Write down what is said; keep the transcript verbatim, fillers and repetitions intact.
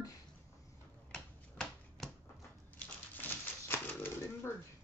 Lindberg.